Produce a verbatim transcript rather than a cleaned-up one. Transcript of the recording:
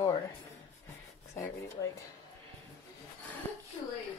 Door, because I already like.